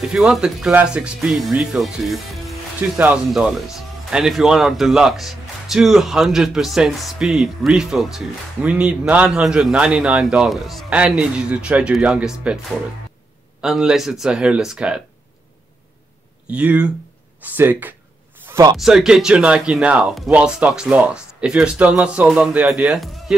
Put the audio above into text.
If you want the classic speed refill tube, $2,000. And if you want our deluxe 200% speed refill tube, we need $999 and need you to trade your youngest pet for it. Unless it's a hairless cat. You sick fuck. So get your Nike now while stocks last. If you're still not sold on the idea,